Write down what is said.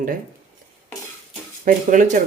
പരിപ്പുകൾ.